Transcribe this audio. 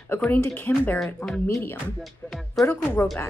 According to Kim Barrett on Medium, vertical rope